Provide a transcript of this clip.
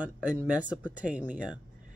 in Mesopotamia.